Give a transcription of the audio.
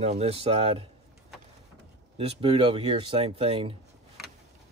On this side, this boot over here, same thing.